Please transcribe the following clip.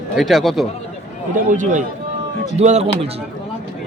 এটা কত? এটা বলছি ভাই, 2000 কম বলছি।